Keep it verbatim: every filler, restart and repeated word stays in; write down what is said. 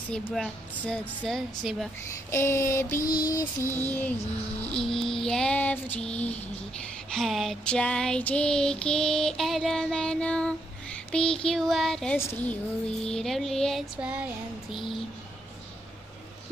Zebra, Z, Z, zebra. A B C D E F G H I J K L M N O P Q R S T U V W X Y and Z.